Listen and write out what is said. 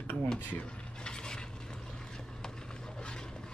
Going to.